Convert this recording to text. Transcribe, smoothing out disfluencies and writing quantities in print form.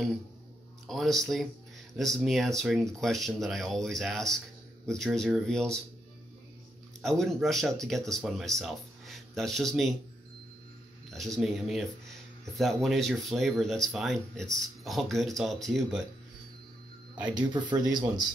Honestly, this is me answering the question that I always ask with jersey reveals. I wouldn't rush out to get this one myself. That's just me. That's just me. I mean, if that one is your flavor, that's fine. It's all good. It's all up to you. But I do prefer these ones.